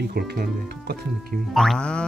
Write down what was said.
그렇긴 한데 톱 같은 느낌이. 아.